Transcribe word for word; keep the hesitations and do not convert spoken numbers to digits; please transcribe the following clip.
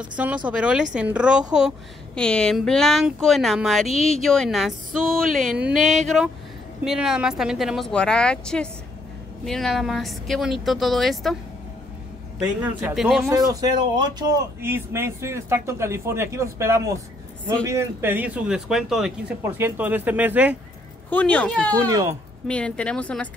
Son los overoles en rojo, en blanco, en amarillo, en azul, en negro. Miren nada más, también tenemos guaraches. Miren nada más, qué bonito todo esto. Vénganse a dos mil ocho East Main Street, Stockton, California. Aquí los esperamos. No olviden pedir su descuento de quince por ciento en este mes de junio. Junio. Miren, tenemos unas